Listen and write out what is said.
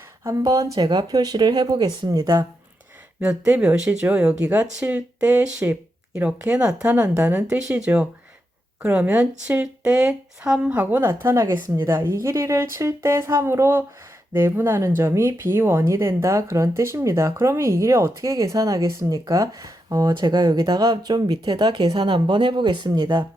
한번 제가 표시를 해보겠습니다. 몇 대 몇이죠? 여기가 7대 10 이렇게 나타난다는 뜻이죠. 그러면 7대 3 하고 나타나겠습니다. 이 길이를 7대 3으로 내분하는 점이 B1이 된다 그런 뜻입니다. 그러면 이 길이 어떻게 계산하겠습니까? 제가 여기다가 좀 밑에다 계산 한번 해보겠습니다.